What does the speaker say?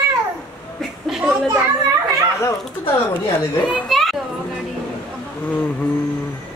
दादा कस्तो दादा भनिहालेको है।